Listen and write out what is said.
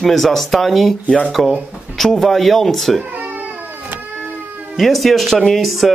Zastani jako czuwający. Jest jeszcze miejsce.